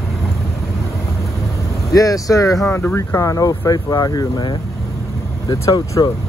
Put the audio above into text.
Yes, sir. Honda Recon Old Faithful out here, man. The tow truck.